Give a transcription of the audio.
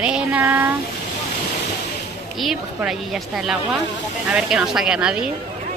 Arena. Y pues por allí ya está el agua. A ver que no saque a nadie.